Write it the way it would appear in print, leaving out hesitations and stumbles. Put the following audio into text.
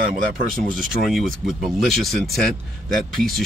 Well, that person was destroying you with malicious intent. That piece of